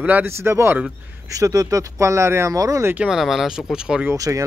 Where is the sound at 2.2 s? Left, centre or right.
Right.